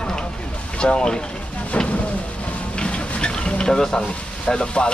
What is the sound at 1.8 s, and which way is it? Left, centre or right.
Speech, left.